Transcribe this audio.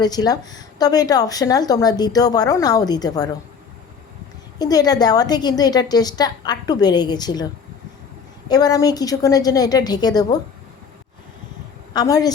করেছিলাম, তবে এটা অপশনাল, তোমরা দিতেও পারো নাও দিতে পারো, কিন্তু এটা দেওয়াতে কিন্তু এটা টেস্টটা আরেকটু বেড়ে গেছিলো। এবার আমি কিছুক্ষণের জন্য এটা ঢেকে দেবো। আমার।